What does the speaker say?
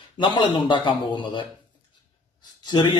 നമ്മൾ ഇന്ന് ഉണ്ടാക്കാൻ പോകുന്നത് ചെറിയ